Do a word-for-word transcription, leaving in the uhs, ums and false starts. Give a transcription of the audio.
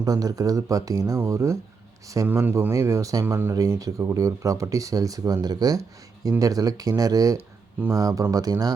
வந்திருக்கிறது பார்த்தீங்கன்னா ஒரு செம்மண் பூமி, விவசாயம் பண்ணிட்டு இருக்கக்கூடிய ஒரு ப்ராப்பர்ட்டி சேல்ஸுக்கு வந்திருக்கு. இந்த இடத்துல கிணறு, அப்புறம் பார்த்தீங்கன்னா.